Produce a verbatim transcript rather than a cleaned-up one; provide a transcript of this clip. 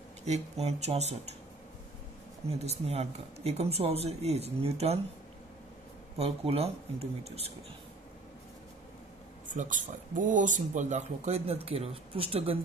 એક પોઈન્ટ ચોસઠ ગુણ્યા દસની આઠ ઘાત. એકમ શું આવશે? એ જ newton per coulomb into meter square. Flux phi. બહુ સિમ્પલ દાખલો, કઈ જ નથી કર્યો. પૃષ્ઠ.